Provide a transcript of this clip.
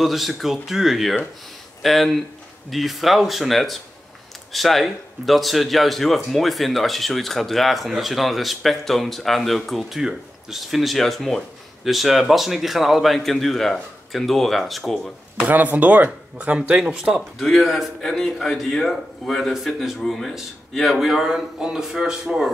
Dat is de cultuur hier. En die vrouw zo net zei dat ze het juist heel erg mooi vinden als je zoiets gaat dragen, omdat je dan respect toont aan de cultuur. Dus dat vinden ze juist mooi. Dus Bas en ik die gaan allebei een Kendora scoren. We gaan er vandoor. We gaan meteen op stap. Do you have any idea where the fitness room is? Yeah, we are on the first floor.